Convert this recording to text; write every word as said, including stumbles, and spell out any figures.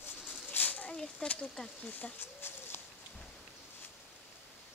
Ahí está tu caquita.